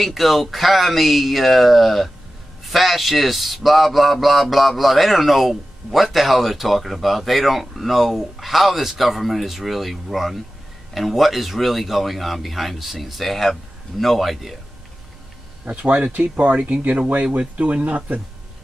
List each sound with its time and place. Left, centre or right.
0.0 s a man's voice: centre
15.6 s speech: right